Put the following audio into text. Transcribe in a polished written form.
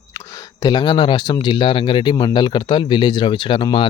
తెలంగాణ రాష్ట్రం, జిల్లా రంగారెడ్డి, మండల్ కడ్తాల్, విలేజ్ రవిచడన. మా.